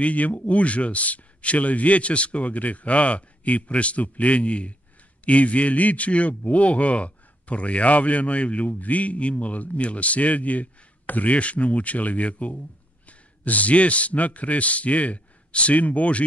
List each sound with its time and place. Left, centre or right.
0.0 s a man's voice: left